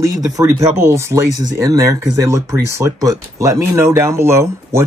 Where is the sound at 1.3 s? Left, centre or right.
Right.